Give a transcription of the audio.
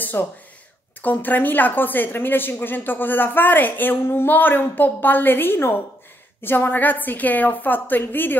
Con 3000 cose, 3500 cose da fare e un umore un po' ballerino. Diciamo ragazzi che ho fatto il video.